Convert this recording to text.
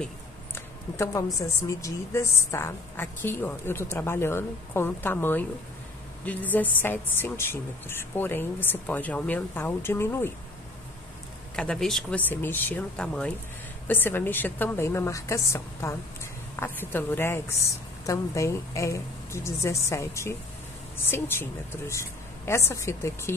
Então, vamos às medidas, tá? Aqui, ó, eu tô trabalhando com um tamanho de 17 centímetros, porém, você pode aumentar ou diminuir. Cada vez que você mexer no tamanho, você vai mexer também na marcação, tá? A fita lurex também é de 17 centímetros. Essa fita aqui,